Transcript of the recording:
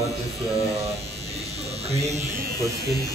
Got this cream for skin.